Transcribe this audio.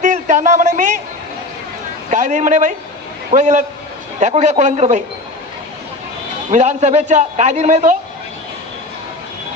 त्यांना म्हणे मी काय देईन म्हणे बाई. कुठे गेला त्या? कुठे गेला कोळंकर बाई? विधानसभेच्या काय देईन म्हणे तो.